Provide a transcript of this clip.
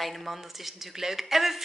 Man, dat is natuurlijk leuk. En we